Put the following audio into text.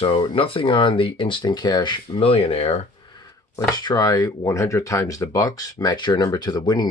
So nothing on the Instant Cash Millionaire. Let's try 100 times the bucks. Match your number to the winning